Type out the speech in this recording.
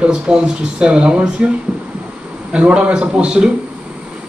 Corresponds to 7 hours here. And what am I supposed to do?